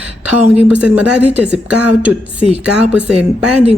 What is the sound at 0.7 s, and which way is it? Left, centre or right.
Speech, centre.